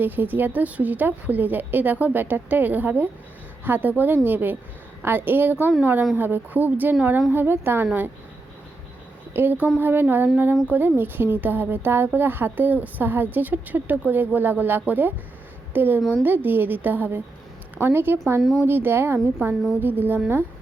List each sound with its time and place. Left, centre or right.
0.0 s speech: right
9.3 s speech: right